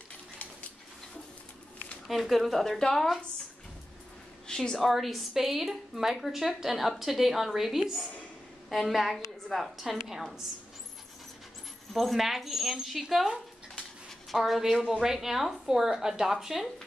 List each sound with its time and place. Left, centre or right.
2.0 s a woman's voice: centre
4.5 s a sound: centre
4.7 s a woman's voice: centre
11.9 s a woman's voice: centre